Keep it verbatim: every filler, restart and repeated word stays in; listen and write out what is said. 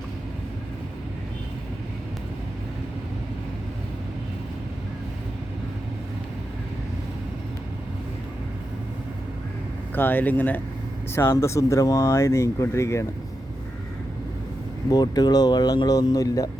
കായലിങ്ങനെ ശാന്തസുന്ദരമായി നീങ്ങിക്കൊണ്ടിരിക്കുകയാണ്. ബോട്ടുകളോ വള്ളങ്ങളോ ഒന്നുമില്ല.